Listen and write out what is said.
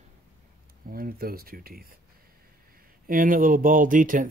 Line with those two teeth. And that little ball detent